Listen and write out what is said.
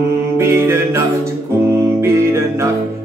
Bi de Nacht, kumm bi de Nacht.